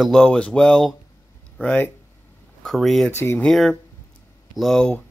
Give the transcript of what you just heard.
Low as well, right? Korea team here, low.